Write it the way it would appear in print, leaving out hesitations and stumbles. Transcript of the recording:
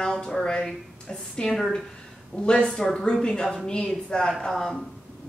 Or a standard list or grouping of needs that